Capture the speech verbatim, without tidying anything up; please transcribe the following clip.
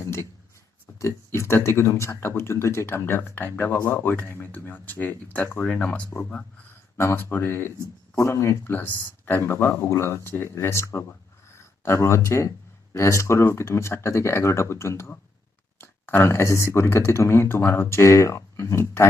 থেকে ইফতার থেকে তুমি সাতটা পর্যন্ত যে টাইমটা টাইমটা পাবা, ওই টাইমে তুমি হচ্ছে ইফতার করে নামাজ পড়বা। নামাজ পড়ে পনেরো minute plus time পাবা, ওগুলো হচ্ছে রেস্ট করবা। তারপর হচ্ছে রেস্ট করে উঠে তুমি সাতটা থেকে এগারোটা পর্যন্ত, কারণ এসএসসি পরীক্ষাতে তুমি তোমার হচ্ছে টাইম।